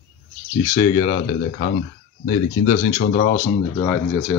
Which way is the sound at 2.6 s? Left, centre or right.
Left.